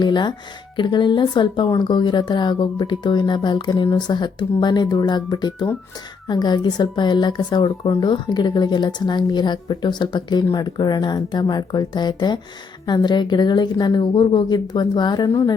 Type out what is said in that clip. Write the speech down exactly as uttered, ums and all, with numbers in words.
ಗಿಡಗಳೆಲ್ಲ ಸ್ವಲ್ಪ ಒಣಗೋಗಿರೋ ಥರ ಆಗೋಗ್ಬಿಟ್ಟಿತ್ತು. ಇನ್ನು ಬಾಲ್ಕನಿನೂ ಸಹ ತುಂಬಾ ಧೂಳಾಗ್ಬಿಟ್ಟಿತ್ತು. ಹಾಗಾಗಿ ಸ್ವಲ್ಪ ಎಲ್ಲ ಕಸ ಹೊಡ್ಕೊಂಡು ಗಿಡಗಳಿಗೆಲ್ಲ ಚೆನ್ನಾಗಿ ನೀರು ಹಾಕ್ಬಿಟ್ಟು ಸ್ವಲ್ಪ ಕ್ಲೀನ್ ಮಾಡ್ಕೊಳ್ಳೋಣ ಅಂತ ಮಾಡ್ಕೊಳ್ತಾ ಇದ್ದೆ. ಅಂದರೆ ಗಿಡಗಳಿಗೆ ನಾನು ಊರಿಗೆ ಹೋಗಿದ್ದು ಒಂದು ವಾರನೂ.